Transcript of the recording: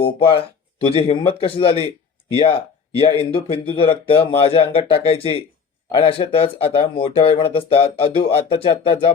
गोपाळ, तुझी हिंमत कशी झाली या या इंदू फिंदूचं रक्त माझ्या अंगात टाकायची? आणि अशातच आता मोठ्या बाई म्हणत असतात, अदू, आताच्या आत्ता जा.